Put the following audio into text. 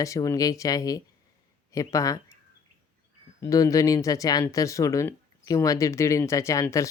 शिवून घ्यायचे आहे. हे पहा, 2-2 इंचाचे अंतर सोडून किंवा 1.5-1.5 इंचाचे अंतर.